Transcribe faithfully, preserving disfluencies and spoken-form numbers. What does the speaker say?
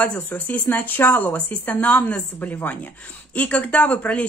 У вас есть начало, у вас есть анамнез заболевания. И когда вы пролечите